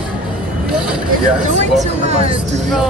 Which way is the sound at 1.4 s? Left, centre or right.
Right.